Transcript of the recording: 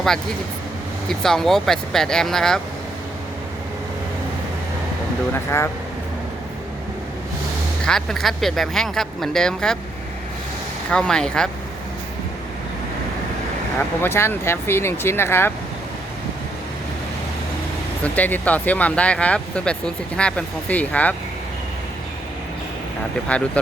วัตต์ที่ 12 โวลต์ 88 แอมป์นะครับ ผมดูนะครับ คลัตช์เป็นคลัตช์เปลี่ยนแบบแห้งครับ เหมือนเดิมครับ เข้าใหม่ครับ ครับโปรโมชั่นแถมฟรี 1 ชิ้นนะครับ สนใจติดต่อเซลล์หม่ำได้ครับ 0804 5 8 2 4 ครับ ครับเดี๋ยวพาดูตัว